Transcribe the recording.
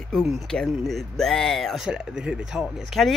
Unken, bä, och sådär överhuvudtaget. Kan ni